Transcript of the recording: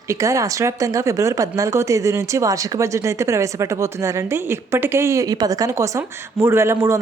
ఇక రాష్ట్ర వ్యాప్తంగా ఫిబ్రవరి 14వ తేదీ నుంచి వార్షిక బడ్జెట్ అయితే ప్రవేశపెట్టబోతున్నారండి. ఇప్పటికే ఈ పథకాని కోసం 3,300.